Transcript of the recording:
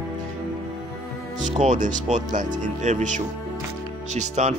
Score the spotlight in every show. She stands.